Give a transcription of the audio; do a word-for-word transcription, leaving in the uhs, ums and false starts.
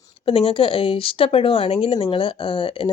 അപ്പോൾ നിങ്ങൾക്ക് ഇഷ്ടപ്പെടുവാണെങ്കിൽ നിങ്ങൾ എന്നെ.